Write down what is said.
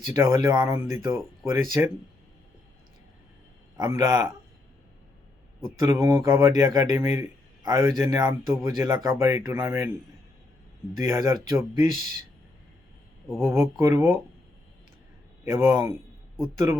কিছুটা হলেও আনন্দিত করেছেন। আমরা উত্তরবঙ্গ কাবাডি একাডেমির আয়োজনে আন্তঃউপজেলা কাবাডি টুর্নামেন্ট 2024 উপভোগ করব এবং উত্তর।